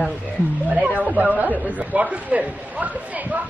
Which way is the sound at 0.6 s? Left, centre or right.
Right.